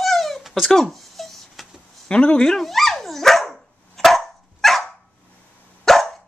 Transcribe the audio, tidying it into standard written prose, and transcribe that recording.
Let's go. You wanna go get him?